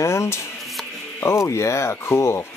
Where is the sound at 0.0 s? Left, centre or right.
Left.